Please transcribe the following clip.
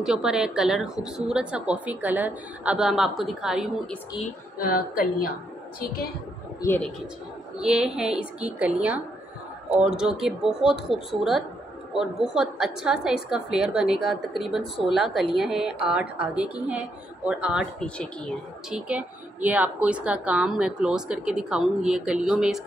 के ऊपर है कलर, खूबसूरत सा कॉफ़ी कलर। अब हम आपको दिखा रही हूँ इसकी कलियाँ, ठीक है। ये देखिए जी, ये हैं इसकी कलियाँ, और जो कि बहुत खूबसूरत और बहुत अच्छा सा इसका फ्लेयर बनेगा। तकरीबन 16 कलियाँ हैं, 8 आगे की हैं और 8 पीछे की हैं, ठीक है। ये आपको इसका काम मैं क्लोज़ करके दिखाऊँ, ये कलियों में इसका।